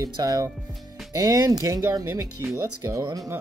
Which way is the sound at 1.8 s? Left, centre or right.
Right.